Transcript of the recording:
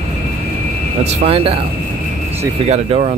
Let's find out. See if we got a door on.